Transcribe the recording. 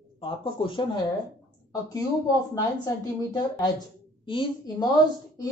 आपका question है, a cube of 9 centimetre edge is immersed.